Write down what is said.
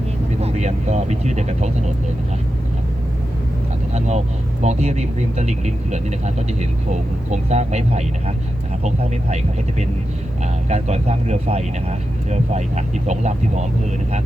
เป็นโรงเรียนก็เป็นชื่อเดียวกับท้องถนนเลยนะคะนะครับ ทุกท่านเรามองที่ริมตลิ่งริมเขื่อนนี่นะคะก็จะเห็นโครงสร้างไม้ไผ่นะคะโครงสร้างไม้ไผ่ค่ะก็จะเป็นการก่อสร้างเรือไฟนะคะเรือไฟค่ะ12 ลำ12 อำเภอนะคะ